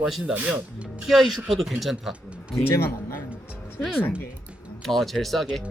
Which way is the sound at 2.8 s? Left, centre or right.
Left.